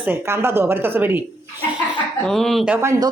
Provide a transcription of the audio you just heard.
কান্দা দোয়া বাড়িতে আছে বেরি। তাও পাইন।